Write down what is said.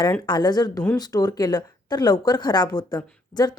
कारण आलं जर धुवून स्टोअर केलं तर लवकर खराब होतं. जर.